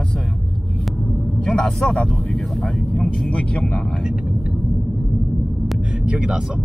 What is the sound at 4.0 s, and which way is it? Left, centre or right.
Speech, centre.